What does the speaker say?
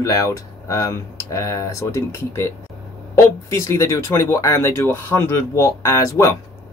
Loud, so I didn't keep it. Obviously they do a 20 watt and they do a 100 watt as well.